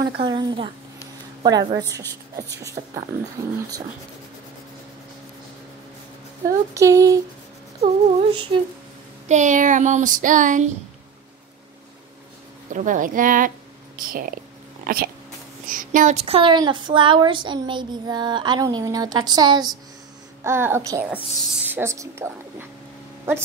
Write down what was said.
Want to color in the down. Whatever, it's just a dumb thing, so. Okay. Oh, shoot. There, I'm almost done. A little bit like that. Okay. Okay. Now let's color in the flowers and maybe the, I don't even know what that says. Okay, let's just keep going. Let's